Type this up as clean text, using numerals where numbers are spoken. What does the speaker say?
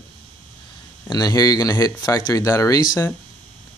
And then here you're going to hit factory data reset.